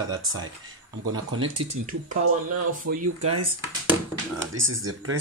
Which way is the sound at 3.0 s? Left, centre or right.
Right.